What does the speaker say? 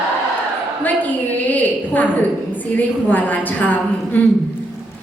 เมื่อกี้พูดถึงซีรีส์คุณวาร้านชำ อืม